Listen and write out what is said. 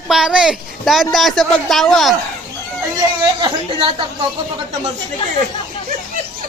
Pare, dahan-dahan sa pagtawa. Ay, tinatakbo ko baka tumalsik eh.